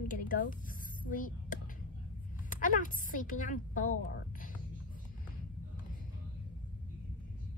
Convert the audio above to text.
I'm gonna go sleep. I'm not sleeping, I'm bored.